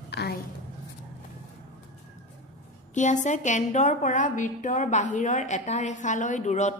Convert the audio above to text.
I. কি আছে? কেন্দ্ৰৰ পৰা বৃত্তৰ বাহিৰৰ এটা ৰেখালৈ দূৰত্ব।